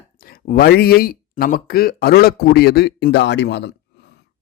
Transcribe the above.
வழியை நமக்கு அருளக்கூடியது இந்த ஆடி மாதம்.